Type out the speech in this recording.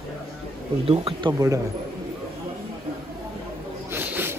और देखो कितना बड़ा है।